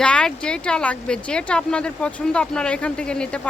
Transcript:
যার যেটা লাগবে, যেটা আপনাদের পছন্দ আপনারা এখান থেকে নিতে পারবেন।